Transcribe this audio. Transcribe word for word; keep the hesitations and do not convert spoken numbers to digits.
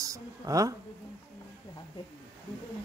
Ha?